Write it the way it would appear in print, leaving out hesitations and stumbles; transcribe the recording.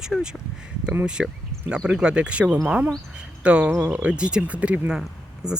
Тому що, наприклад, якщо ви мама, то дітям потрібна.